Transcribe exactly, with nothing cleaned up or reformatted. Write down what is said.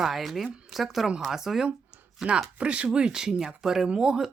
Ізраїлі, сектором Газою на пришвидшення перемоги.